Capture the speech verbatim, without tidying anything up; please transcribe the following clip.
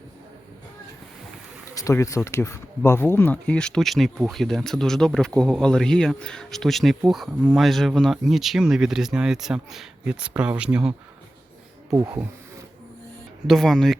сто відсотків бавовна і штучний пух іде. Це дуже добре, в кого алергія. Штучний пух, майже вона нічим не відрізняється від справжнього пуху. До ванної.